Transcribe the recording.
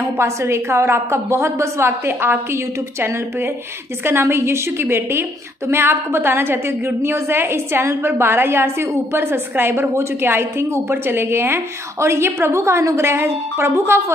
हूँ पास्टर रेखा और आपका बहुत बहुत स्वागत है आपके यूट्यूब चैनल पे जिसका नाम है यीशु की बेटी। तो मैं आपको बताना चाहती हूँ, गुड न्यूज़ है, इस चैनल पर 12,000 से ऊपर सब्सक्राइबर हो चुके हैं, I think ऊपर चले गए हैं। और ये प्रभु का अनुग्रह है, प्रभु का।